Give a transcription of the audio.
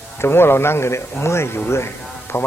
สมมติว่าเรานั่งอยู่เนี่ยเมื่อยอยู่เรื่อยเพราะ